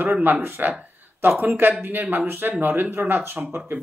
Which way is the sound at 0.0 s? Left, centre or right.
Right.